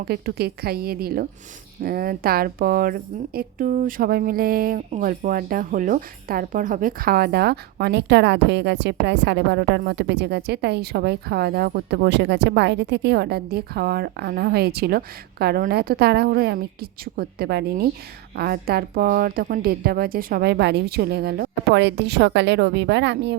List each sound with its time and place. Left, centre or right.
0.0 s speech: right